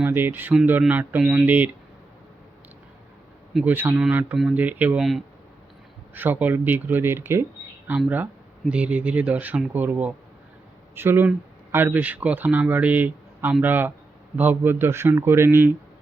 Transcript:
আমাদের সুন্দর নাট্য মন্দির, গোছানো নাট্য মন্দির এবং সকল বিগ্রহদেরকে আমরা ধীরে ধীরে দর্শন করব। চলুন আর বেশি কথা না বাড়িয়ে আমরা ভগবত দর্শন করে নিই।